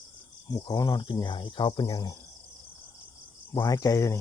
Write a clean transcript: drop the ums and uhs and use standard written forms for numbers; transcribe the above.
หมู่เขานอนกินหญ้า อีขาวเป็นหยังนี่ บ่หายใจเลยนี่